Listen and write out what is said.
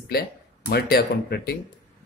Display, multi account printing.